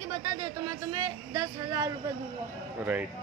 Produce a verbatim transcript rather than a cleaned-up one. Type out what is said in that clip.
बता दे तो मैं तुम्हें दस हजार रुपये दूंगा। राइट।